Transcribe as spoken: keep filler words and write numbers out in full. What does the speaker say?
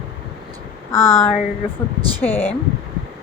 আর হচ্ছে।